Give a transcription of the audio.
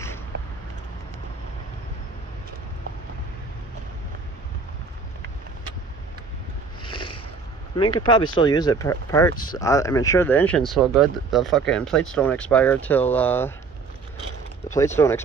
I mean, you could probably still use it parts. I mean, sure, the engine's so good, the fucking plates don't expire till,